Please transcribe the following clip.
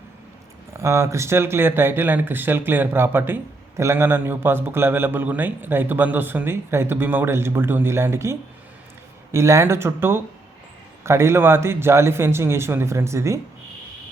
Crystal clear title and crystal clear property. Telangana new పాస్బుక్లు అవైలబుల్గా ఉన్నాయి. రైతు బంధు వస్తుంది, రైతు బీమా కూడా ఎలిజిబిలిటీ ఉంది ఈ ల్యాండ్కి. ఈ ల్యాండ్ చుట్టూ కడీలు వాతి జాలి ఫెన్సింగ్ వేసి ఉంది ఫ్రెండ్స్ ఇది.